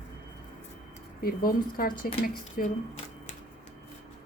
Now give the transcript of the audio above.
Bir bonus kart çekmek istiyorum.